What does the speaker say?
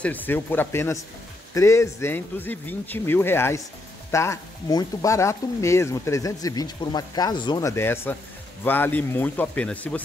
Ser seu por apenas 320 mil reais. Tá muito barato mesmo, 320 por uma casona dessa, vale muito a pena. Se você